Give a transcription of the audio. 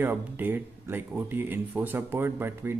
Update like OTA info support, but we